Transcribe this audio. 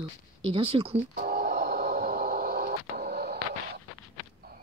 Et d'un seul coup.